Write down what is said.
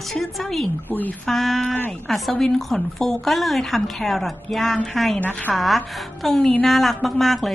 ชื่อเจ้าหญิงปุยฝ้าย อัศวินขนฟูก็เลยทำแครอทย่างให้นะคะ ตรงนี้น่ารักมากๆเลย